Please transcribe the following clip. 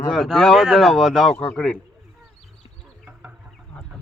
દેવો જરા વધાવો ખખડીને.